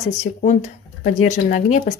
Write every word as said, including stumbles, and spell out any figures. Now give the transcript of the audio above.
Секунд подержим на огне.